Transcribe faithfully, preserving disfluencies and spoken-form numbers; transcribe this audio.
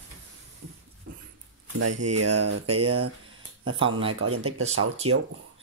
Đây thì cái phòng này có diện tích là sáu chiếu.